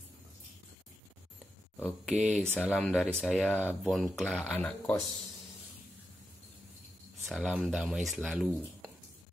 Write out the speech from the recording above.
Oke, salam dari saya Bonkla Anak Kos. Salam damai selalu.